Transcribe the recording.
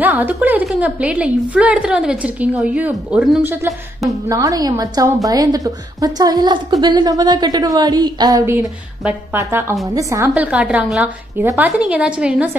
அதுக்குள்ள எதுக்குங்க பிளேட்ல இவ்வளோ எடுத்துட்டு வந்து வச்சிருக்கீங்க? ஐயோ, ஒரு நிமிஷத்துல நானும் என் மச்சாவும் பயந்துட்டோம். மச்சான் எல்லாத்துக்கும் பில்லு நம்ம தான் கட்டணுமாடி அப்படின்னு. பட் பார்த்தா அவங்க வந்து சாம்பிள் காட்டுறாங்களாம். இதை பார்த்து நீங்க ஏதாச்சும் வேணும்னா.